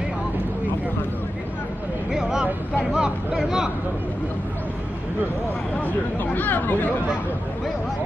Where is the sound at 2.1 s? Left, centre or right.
Centre.